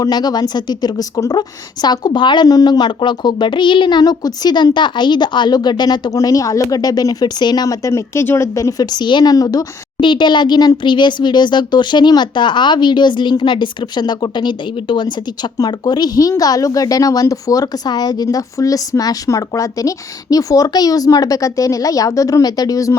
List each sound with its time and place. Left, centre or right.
0.0 s a woman's voice: left
2.5 s speech: left
6.1 s a woman's voice: left
8.8 s a woman's voice: left
9.3 s a woman's voice: left
10.0 s speech: left
15.5 s a woman's voice: left